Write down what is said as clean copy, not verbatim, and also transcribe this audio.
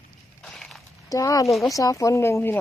จ้า ลุ้นกับสาวฝนเบิ่งพี่น้